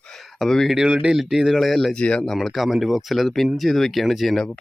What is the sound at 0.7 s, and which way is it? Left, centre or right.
Speech, centre.